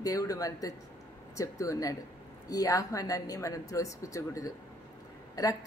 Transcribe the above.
దేవుడు మనతో చెప్తూ ఉన్నాడు. ఈ ఆహ్వానాన్ని మనం త్రోసిపుచ్చకూడదు. రక్త